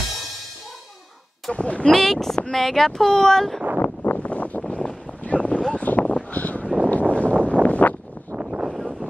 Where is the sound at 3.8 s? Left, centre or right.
Left.